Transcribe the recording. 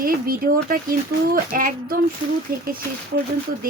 ভিডিওটা কিন্তু একদম শুরু থেকে শেষ পর্যন্ত।